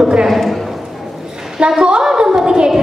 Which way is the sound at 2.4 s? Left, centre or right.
Right.